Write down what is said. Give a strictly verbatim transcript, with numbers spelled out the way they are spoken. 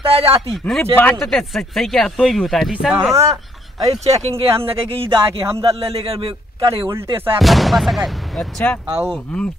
जाती। नहीं नहीं बात तो ते सही, सही क्या तो भी होता है संग। हाँ अरे चेकिंग के हमने कही कि ईदा के हम दल लेकर भी करे उल्टे साहब फंस गए। अच्छा आओ।